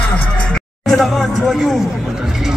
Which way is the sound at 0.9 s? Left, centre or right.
Centre.